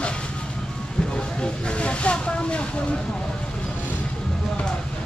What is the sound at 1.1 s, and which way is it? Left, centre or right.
Vehicle, left.